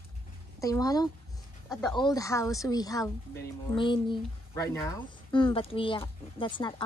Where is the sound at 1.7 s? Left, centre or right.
Centre.